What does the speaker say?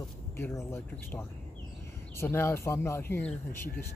Get her electric start. So now if I'm not here and she gets